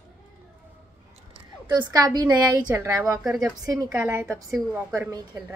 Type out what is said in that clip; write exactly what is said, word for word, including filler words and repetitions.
तो उसका अभी नया ही चल रहा है वॉकर, जब से निकाला है तब से वो वॉकर में ही खेल रहा है।